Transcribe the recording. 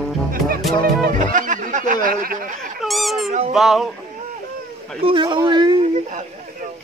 Baho. Kuya, uy.